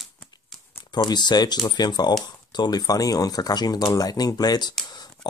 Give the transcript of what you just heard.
Probably Sage ist auf jeden Fall auch totally funny und Kakashi mit einer Lightning Blade.